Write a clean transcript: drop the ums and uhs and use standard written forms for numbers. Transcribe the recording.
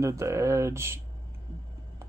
The edge.